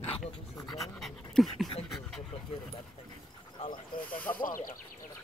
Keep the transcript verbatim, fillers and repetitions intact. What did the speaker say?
Za tu sezónu. Tak to zaplatí Robert, tak. Ale to je ta zabavě.